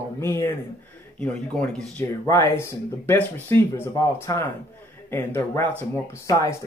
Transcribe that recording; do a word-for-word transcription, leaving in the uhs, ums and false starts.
Men, and you know, you're going against Jerry Rice and the best receivers of all time, and their routes are more precise.